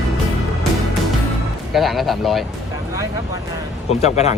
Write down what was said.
กระถางละ300 300ครับวันนา ผมจับกระถาง